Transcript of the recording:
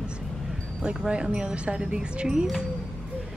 Like right on the other side of these trees.